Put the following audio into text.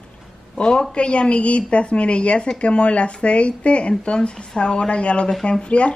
Ok, amiguitas, mire, ya se quemó el aceite, entonces ahora ya lo dejé enfriar.